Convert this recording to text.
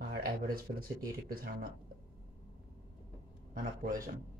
আর average velocity, এটা একটু ধারণা আনা প্রয়োজন।